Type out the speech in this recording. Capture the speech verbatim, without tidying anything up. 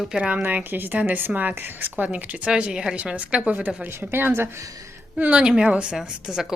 Upierałam na jakiś dany smak, składnik czy coś i jechaliśmy do sklepu, wydawaliśmy pieniądze. No nie miało sensu to zakup.